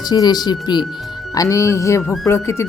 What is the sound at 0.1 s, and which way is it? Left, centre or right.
Speech, left.